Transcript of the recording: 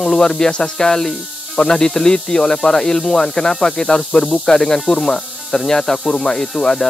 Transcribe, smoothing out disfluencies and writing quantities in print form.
Luar biasa sekali. Pernah diteliti oleh para ilmuwan, kenapa kita harus berbuka dengan kurma? Ternyata kurma itu ada.